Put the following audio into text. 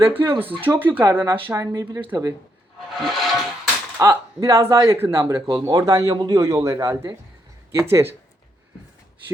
Bırakıyor musun? Çok yukarıdan aşağı inmeyebilir tabii. Aa, biraz daha yakından bırak oğlum. Oradan yamuluyor yol herhalde. Getir.